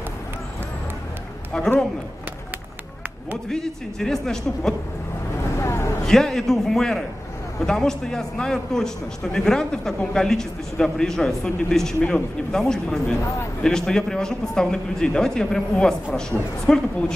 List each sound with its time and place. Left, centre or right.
1.5 s a man's voice: centre
3.4 s a man's voice: centre
5.6 s a sound: left
6.0 s a man's voice: centre